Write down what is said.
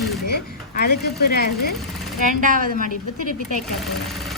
இது அதுக்கு பிறகு ரெண்டாவது மடிப்பு திருப்பி தைக்க போகிறோம்.